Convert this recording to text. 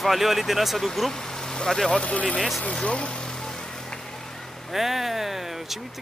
Valeu a liderança do grupo para a derrota do Linense no jogo. O time